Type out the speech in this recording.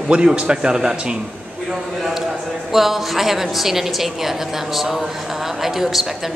What do you expect out of that team? Well, I haven't seen any tape yet of them, so I do expect them.